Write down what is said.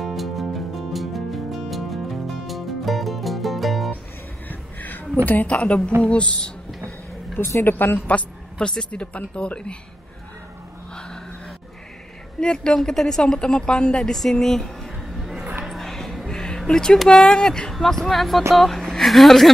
Oh, ternyata ada bus. Busnya depan, pas persis di depan tower ini. Lihat dong, kita disambut sama panda di sini. Lucu banget. Langsung main foto. Harus.